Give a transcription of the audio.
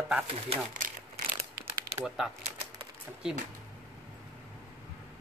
ตัดนะพี่น้อง ถั่วตัด น้ำจิ้ม